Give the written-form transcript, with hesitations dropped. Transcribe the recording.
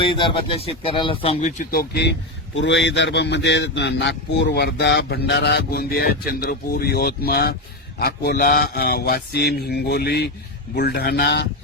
विदर्भातल्या शेतकऱ्याला सांगू इच्छितो की पूर्व विदर्भामध्ये नागपूर, वर्धा, भंडारा, गोंदिया, चंद्रपूर, यवतमाळ, अकोला, वाशिम, हिंगोली, बुलढाणा,